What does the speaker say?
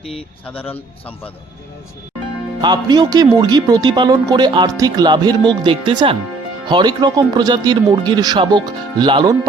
সাধারণ সম্পাদক। আপনিও কি মুরগি প্রতিপালন করে আর্থিক লাভের মুখ দেখতে চান? হরেক রকম প্রজাতির মুরগির শাবক লালন।